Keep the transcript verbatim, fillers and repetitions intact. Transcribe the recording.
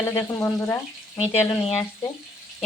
আলু দেখুন বন্ধুরা, মিটে আলু নিয়ে আসছে।